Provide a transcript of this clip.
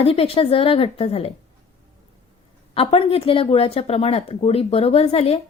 आधीपेक्षा जरा घट्ट झालंय. आपण घेतलेल्या गुळाच्या प्रमाणात गोडी बरोबर झाली आहे.